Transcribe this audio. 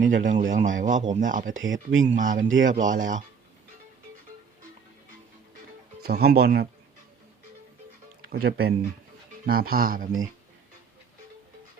นี่จะเหลืองๆหน่อยว่าผมได้เอาไป test วิ่งมาเป็นที่เรียบร้อยแล้ว ส่วนข้างบนครับ ก็จะเป็นหน้าผ้าแบบนี้